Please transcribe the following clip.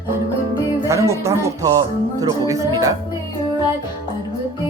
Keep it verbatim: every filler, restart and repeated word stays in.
다른 곡도 한 곡 더 들어보겠습니다.